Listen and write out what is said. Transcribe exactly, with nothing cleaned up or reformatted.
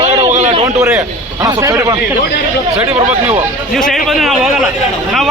ಹೋಗಲ್ಲ, don't worry ಅಣ್ಣ. ಸ್ವಲ್ಪ ಸೈಡ್ ಬರ್, ಸೈಡಿಗೆ ಬರ್ಬೇಕು ನೀವು. ನೀವು ಸೈಡ್ ಬಂದ್ರೆ ನಾವು ಹೋಗಲ್ಲ ನಾವು.